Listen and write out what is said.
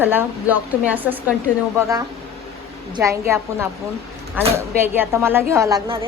चला, ब्लॉग तुम्ही असंच कंटिन्यू बघा. जाएंगे आपण आपण आणि बॅगी आता मला घ्यावं लागणार आहे.